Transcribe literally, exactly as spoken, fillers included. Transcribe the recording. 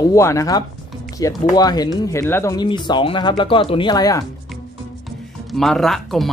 บัวนะครับเขียดบัวเห็นเห็นแล้วตรงนี้มีสองนะครับแล้วก็ตัวนี้อะไรอ่ะ มะระก็